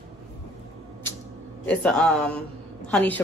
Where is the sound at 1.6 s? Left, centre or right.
Centre.